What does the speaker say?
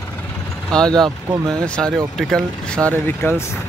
आज आपको मैं सारे ऑप्टिकल, सारे व्हीकल्स।